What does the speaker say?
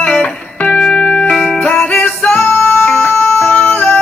That is all.